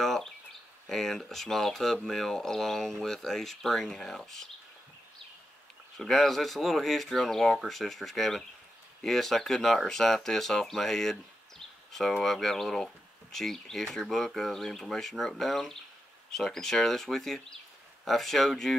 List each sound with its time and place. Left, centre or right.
0.0 s speech: centre
5.9 s speech: centre